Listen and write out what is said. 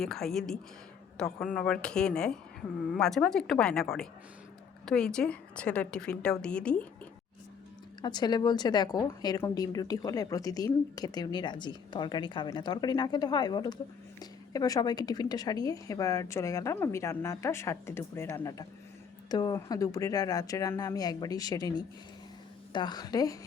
খাইয়ে দিই, তখন আবার খেয়ে নেয়, মাঝে মাঝে একটু বায়না করে। তো এই যে ছেলের টিফিনটাও দিয়ে দিই। আর ছেলে বলছে দেখো এরকম ডিম রুটি হলে প্রতিদিন খেতে উনি রাজি, তরকারি খাবে না। তরকারি না খেলে হয় বলো তো। এবার সবাইকে টিফিনটা সারিয়ে এবার চলে গেলাম আমি রান্নাটা সারতে, দুপুরের রান্নাটা। তো দুপুরের আর রাত্রের রান্না আমি একবারই সেরে নিই, তাহলে।